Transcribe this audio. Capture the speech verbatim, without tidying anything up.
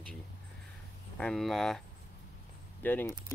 I'm uh, getting